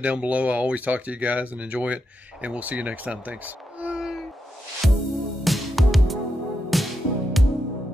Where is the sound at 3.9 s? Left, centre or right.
Centre.